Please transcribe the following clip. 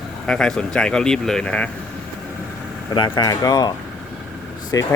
ถ้าใครสนใจก็รีบเลยนะฮะ ราคาก็ save.